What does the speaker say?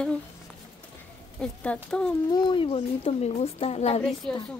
Está todo muy bonito, me gusta la vista.